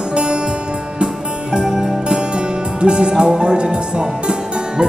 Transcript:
This is our original song.